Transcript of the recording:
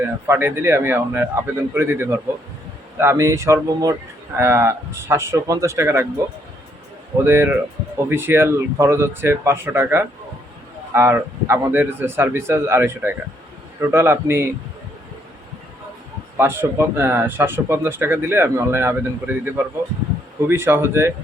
পাঠিয়ে দিলে আমি অনলাইন আবেদন করে দিতে পারবো। তা আমি সর্বমোট 750 টাকা রাখবো। ওদের অফিসিয়াল খরচ হচ্ছে 500 টাকা, আর আমাদের সার্ভিস চার্জ 250 টাকা। টোটাল আপনি 750 টাকা দিলে আমি অনলাইন আবেদন করে দিতে পারবো খুবই সহজে।